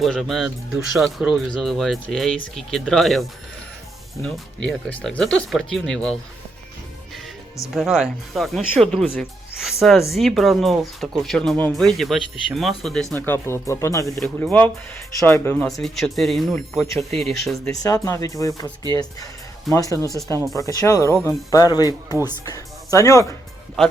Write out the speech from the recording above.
Боже, в мене душа кров'ю заливається, я її скільки драїв. Ну, якось так. Зато спортивний вал. Збираємо. Так, ну що, друзі, все зібрано в такому чорному виді. Бачите, ще масло десь накапало, клапана відрегулював. Шайби у нас від 4,0 по 4,60 навіть випуск є. Масляну систему прокачали, робимо перший пуск. Саньок, а